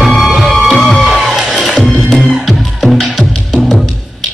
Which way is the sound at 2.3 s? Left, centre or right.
Centre.